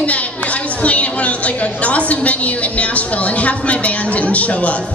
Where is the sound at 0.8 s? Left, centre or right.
Left.